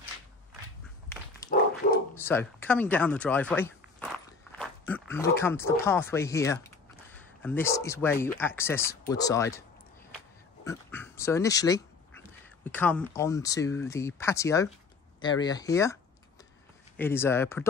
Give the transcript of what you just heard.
So coming down the driveway, we come to the pathway here, and this is where you access Woodside. So initially, we come onto the patio area here. It is a